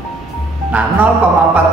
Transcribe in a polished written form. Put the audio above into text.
Nah, 0,4